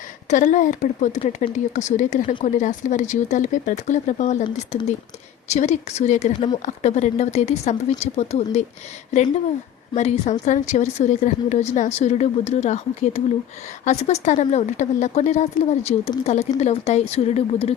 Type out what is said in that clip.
త్వరలో ఏర్పడిపోతున్నటువంటి యొక్క సూర్యగ్రహణం కొన్ని రాశుల వారి జీవితాలపై ప్రతికూల ప్రభావాలు అందిస్తుంది. చివరి సూర్యగ్రహణము అక్టోబర్ 2వ తేదీ సంభవించబోతూ ఉంది. రెండవ మరియు సంవత్సరానికి చివరి సూర్యగ్రహణం రోజున సూర్యుడు, బుధుడు, రాహు, కేతువులు అశుభ స్థానంలో ఉండటం వల్ల కొన్ని రాశుల వారి జీవితం తలకిందులవుతాయి. సూర్యుడు, బుధుడు,